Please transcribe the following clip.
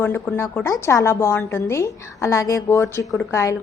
వండుకున్నా కూడా చాలా బాగుంటుంది. అలాగే గోరుచిక్కుడుకాయలు.